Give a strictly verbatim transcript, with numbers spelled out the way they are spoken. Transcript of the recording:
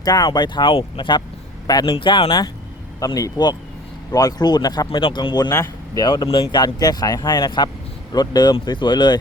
เก้า ใบเทานะครับ แปดหนึ่งเก้า นะ ตำหนิพวก รอยครูดนะครับ ไม่ต้องกังวลนะ เดี๋ยวดำเนินการแก้ไขให้นะครับ รถเดิมสวยๆเลย